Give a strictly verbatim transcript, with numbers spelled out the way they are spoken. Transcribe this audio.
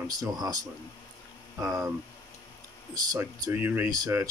I'm still hustling. Um, so do your research.